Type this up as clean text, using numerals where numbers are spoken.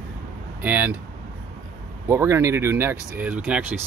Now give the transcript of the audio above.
And what we're going to need to do next is we can actually